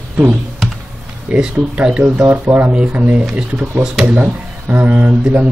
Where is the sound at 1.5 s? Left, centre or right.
Right.